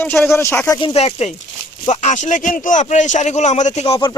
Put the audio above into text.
শাড়ি ঘরের শাখা কিন্তু একটাই। তো আসলে কিন্তু আপনারা এই শাড়িগুলো আমাদের থেকে অফার।